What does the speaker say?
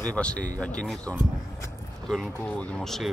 Μεταβίβαση ακινήτων του ελληνικού δημοσίου.